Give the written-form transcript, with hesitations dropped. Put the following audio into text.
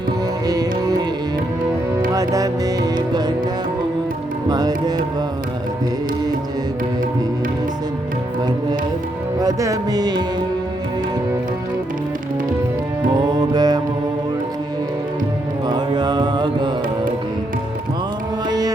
மனமே கணமும் மறவாதே ஜெகதீசன் மலர் பதமே. மோகமூழ்கி பாழாகாதே மாய.